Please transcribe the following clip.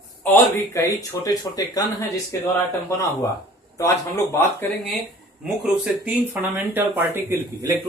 और भी कई छोटे छोटे कण हैं जिसके द्वारा एटम बना हुआ। तो आज हम लोग बात करेंगे मुख्य रूप से तीन फंडामेंटल पार्टिकल की, इलेक्ट्रॉन।